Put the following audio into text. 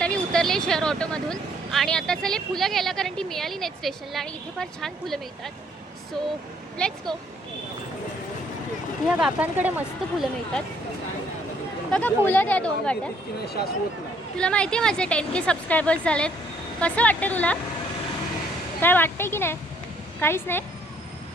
आता मी उतरले शेअर ऑटोमधून आणि आता चले फुलं घ्यायला, कारण ती मिळाली नाहीत स्टेशनला आणि इथे फार छान फुलं मिळतात. So let's go. इथे या काकांकडे मस्त फुलं मिळतात. काका, फुलं द्या दोन वाट्या. शाश्वत नाही. तुला माहिती आहे माझे 10K subscribers झालेत? कसं वाटतं तुला? काय वाटतंय की नाही? काहीच नाही.